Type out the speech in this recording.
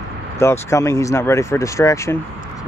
Dog's coming, he's not ready for distraction.